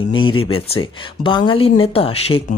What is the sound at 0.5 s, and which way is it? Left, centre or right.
Speech, left.